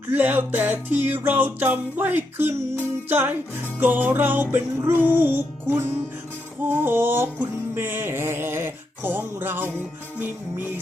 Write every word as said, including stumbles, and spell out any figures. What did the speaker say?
แล้วแต่ที่เราจำไว้ขึ้นใจ ก็เราเป็นลูกคุณพ่อคุณแม่ ของเราไม่มี